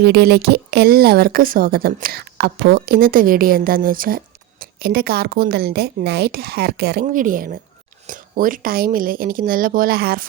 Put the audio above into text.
വീഡിയോയിലേക്ക് എല്ലാവർക്കും സ്വാഗതം. അപ്പോൾ ഇന്നത്തെ വീഡിയോ എന്താണെന്ന് വെച്ചാൽ എന്റെ കാർക്കൂന്തലിന്റെ night hair caring video ആണ്. ഒരു ടൈമിൽ എനിക്ക് നല്ലപോലെ ഹെയർ